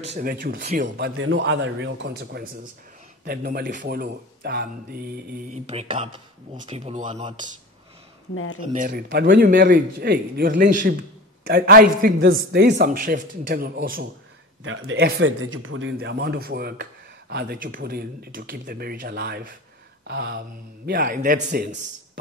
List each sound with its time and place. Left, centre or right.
0.0 s a man's voice: right
8.7 s speech: right
14.6 s a man's voice: right